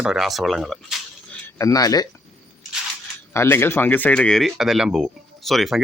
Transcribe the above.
കേട്ടോ രാസവളങ്ങൾ. എന്നാൽ അല്ലെങ്കിൽ ഫംഗിസൈഡ് കയറി അതെല്ലാം പോകും. സോറി,